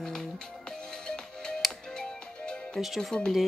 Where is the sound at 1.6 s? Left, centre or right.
Centre.